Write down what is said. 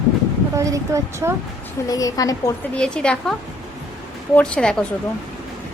কোথাও দেখতে পাচ্ছ, ছেলেকে এখানে পড়তে দিয়েছি, দেখো পড়ছে, দেখো শুধু।